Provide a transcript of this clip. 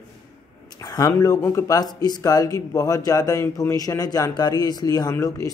हम लोगों के पास इस काल की बहुत ज़्यादा इंफॉर्मेशन है, जानकारी है, इसलिए हम लोग इस।